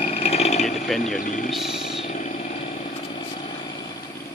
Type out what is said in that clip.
You bend your knees.